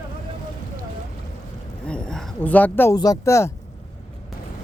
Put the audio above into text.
Uzakta uzakta.